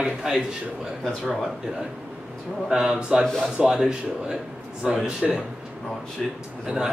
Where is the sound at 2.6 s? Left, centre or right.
Centre.